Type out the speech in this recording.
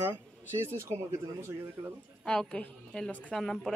Sí, este es como el que tenemos allá de aquel lado. Ah, ok. En los que andan por